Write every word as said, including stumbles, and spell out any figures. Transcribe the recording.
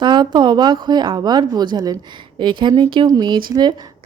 তারা তো অবাক হয়ে আবার বোঝালেন, এখানে কেউ মেয়ে ছেলে।